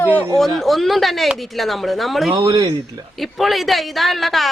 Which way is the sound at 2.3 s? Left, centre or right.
Right.